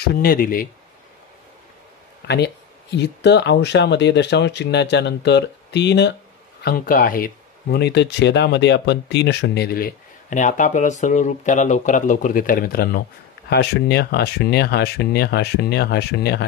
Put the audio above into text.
0 दिले आणि इथं अंशामध्ये दशांश चिन्हाच्या नंतर 3 अंक आहेत म्हणून इथं छेदामध्ये आपण 3 0 दिले. आणि आता आपल्याला सरळ रूप त्याला लवकरात लवकर देता येईल मित्रांनो. हा 0, हा 0, हा 0, हा 0, हा 0, हा.